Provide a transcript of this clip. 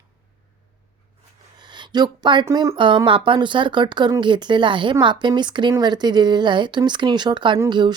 Yoke part मी मापानुसार cut करून घेतलेला आहे. मापे मी स्क्रीनवरती दिलेलं आहे, तुम्ही स्क्रीनशॉट काढून घेऊ.